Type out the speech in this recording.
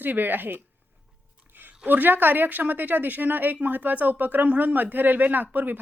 वेळ आहे. ऊर्जा कार्यक्षमतेच्या दिशेनं एक महत्त्वाचा उपक्रम म्हणून मध्य रेल्वे नागपूर.